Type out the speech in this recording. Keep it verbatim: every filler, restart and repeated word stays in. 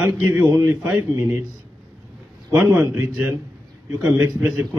I'll give you only five minutes. One one region, yu kam expressim.